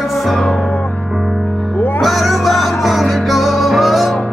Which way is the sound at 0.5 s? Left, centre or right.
Left.